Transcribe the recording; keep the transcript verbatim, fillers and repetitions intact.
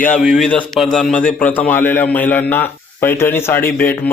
या विविध स्पर्धांमध्ये प्रथम आलेल्या महिलांना पैठणी साडी भेट.